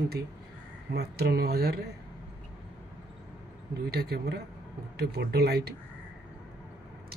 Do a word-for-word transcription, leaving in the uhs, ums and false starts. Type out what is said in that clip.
ମାତ୍ର ନଅ ହଜାରରେ ଦୁଇଟା କ୍ୟାମେରା, ଗୋଟେ ବଡ଼ ଲାଇଟ୍।